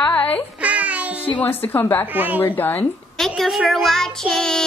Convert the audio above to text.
Hi. Hi. She wants to come back when we're done. Thank you for watching.